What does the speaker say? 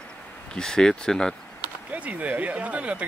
Ki setsena.